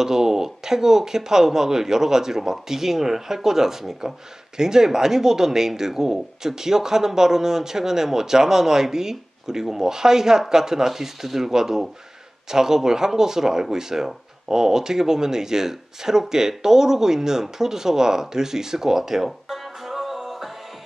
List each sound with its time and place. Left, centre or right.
0.0 s speech: centre